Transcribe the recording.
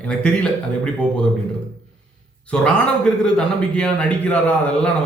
எனக்கு தெரியல அது எப்படி போக போகுது அப்படின்றது. ஸோ ராணவுக்கு இருக்கிறது தன்னம்பிக்கையாக நடிக்கிறாரா அதெல்லாம்.